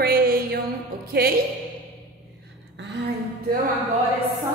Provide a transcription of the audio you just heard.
Crayon, ok? Ah, então agora é só.